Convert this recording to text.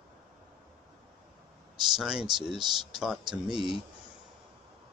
Sciences taught to me.